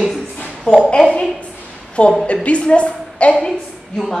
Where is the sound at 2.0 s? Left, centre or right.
Left.